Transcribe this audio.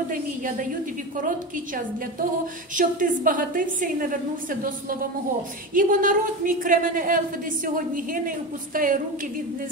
Мій, я даю тобі короткий час для того, щоб ти збагатився і навернувся до слова мого. Ібо народ мій, кремене Елфеде, сьогодні гине і опускає руки від.